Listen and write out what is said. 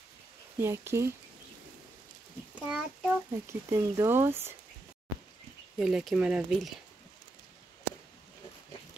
E aqui? Aqui tem dois. E olha que maravilha.